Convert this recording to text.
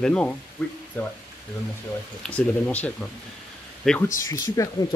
Événement, hein. Oui, c'est vrai. L'événementiel, ouais. C'est de l'événementiel, quoi. Écoute, je suis super content.